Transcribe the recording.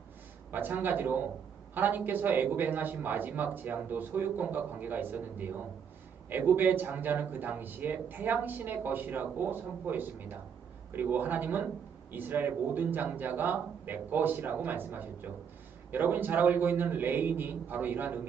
마찬가지로 하나님께서 애굽에 행하신 마지막 재앙도 소유권과 관계가 있었는데요. 애굽의 장자는 그 당시에 태양신의 것이라고 선포했습니다. 그리고 하나님은 이스라엘의 모든 장자가 내 것이라고 말씀하셨죠. 여러분이 잘 알고 있는 reign이 바로 이러한 의미.